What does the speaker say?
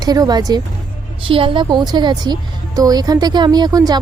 18 বাজে, শিয়ালদা পৌঁছে গেছি। তো এখান থেকে আমি এখন যাব।